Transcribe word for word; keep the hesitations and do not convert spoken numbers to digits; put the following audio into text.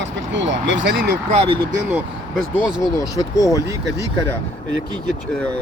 Спихнула. Ми взагалі не вправі людину без дозволу швидкого ліка- лікаря, який є е,